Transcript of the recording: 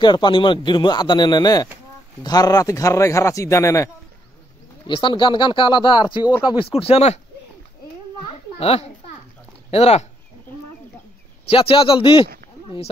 एड़पा निमन गिड़मा अदन एने ने। घर राती घर रे घर राती इदन एने। एसन गन गन काला दार चिओर का बिस्कुट चिआ ना। हाँ? एन्दरा? चिआ, चिआ जल्दी।